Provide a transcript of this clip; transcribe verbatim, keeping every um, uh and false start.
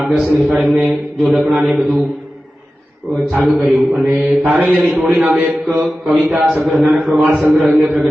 માર્ગદર્શન હેઠળ એમને જોડકણાને બધું ચાલુ કર્યું અને તારલિયાની ટોળી નામે એક કવિતા સંગ્રહ, નાનકડો બાળ સંગ્રહ એમને પ્રગટ.